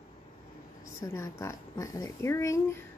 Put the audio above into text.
So now I've got my other earring.